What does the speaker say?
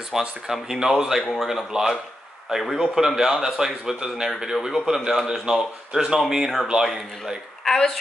Just wants to come. He knows like when we're gonna vlog. Like we go put him down. That's why he's with us in every video. We go put him down. There's no me and her vlogging. Like I was.